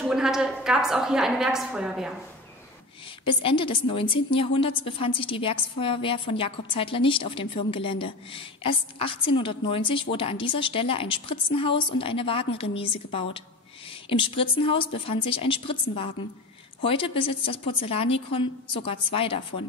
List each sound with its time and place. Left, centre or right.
0.0 s a woman's voice: centre
3.3 s a woman's voice: centre